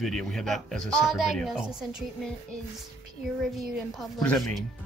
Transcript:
Video. We have that as a All separate video. diagnosis and treatment is peer-reviewed and published. What does that mean?